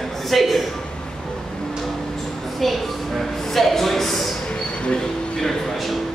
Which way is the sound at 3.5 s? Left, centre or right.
Centre.